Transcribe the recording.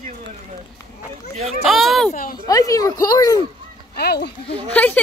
Oh, I've been recording. Oh.